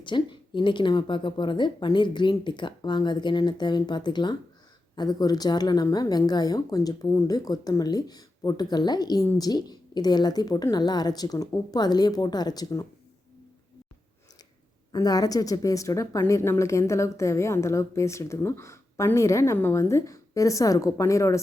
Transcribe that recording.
Kitchen. இன்றைக்கி நம்ம பார்க்க போகிறது பன்னீர் க்ரீன் டிக்கா. வாங்க, அதுக்கு என்னென்ன தேவைன்னு பார்த்துக்கலாம். அதுக்கு ஒரு ஜாரில் நம்ம வெங்காயம், கொஞ்சம் பூண்டு, கொத்தமல்லி, பொட்டுக்கடலை, இஞ்சி இது எல்லாத்தையும் போட்டு நல்லா அரைச்சிக்கணும். உப்பு அதிலேயே போட்டு அரைச்சிக்கணும். அந்த அரைச்சி வச்ச பேஸ்ட்டோட பன்னீர் நம்மளுக்கு எந்த அளவுக்கு தேவையோ அந்த அளவுக்கு பேஸ்ட் எடுத்துக்கணும். பன்னீரை நம்ம வந்து பெருசாக இருக்கும் பன்னீரோட.